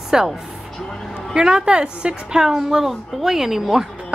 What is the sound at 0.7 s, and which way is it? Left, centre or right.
Vehicle, centre.